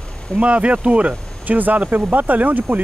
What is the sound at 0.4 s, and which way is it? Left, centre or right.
Speech, right.